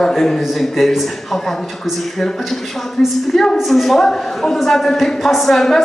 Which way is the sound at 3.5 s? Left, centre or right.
Centre.